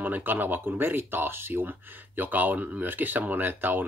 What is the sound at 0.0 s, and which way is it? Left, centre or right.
Speech, right.